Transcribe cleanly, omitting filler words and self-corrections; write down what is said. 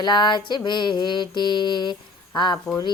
विठ्ठलाची भेटी. आपुली.